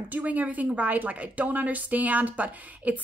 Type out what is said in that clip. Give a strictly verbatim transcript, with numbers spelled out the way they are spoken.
Doing everything right, like I don't understand, but it's